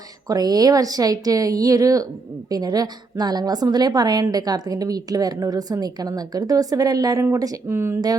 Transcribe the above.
കുറേ വർഷമായിട്ട് ഈ ഒരു പിന്നെ ഒരു 4ാം ക്ലാസ് മുതലേ പറയുന്നുണ്ട് കാർത്തികിന്റെ വീട്ടിൽ വരണം, ഒരു ദിവസം നിൽക്കണം എന്നൊക്കെ. ഒരു ദിവസം ഇവരെല്ലാവരും കൂടെ എന്താ.